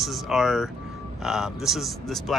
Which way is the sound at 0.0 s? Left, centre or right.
Centre.